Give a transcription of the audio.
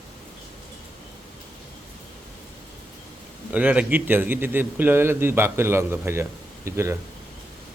ওটা একটা গিট্টি আছে, গিট্টিতে খুলে গেলে দুই ভাগ করে লাগান ভাইয়া, কি করে।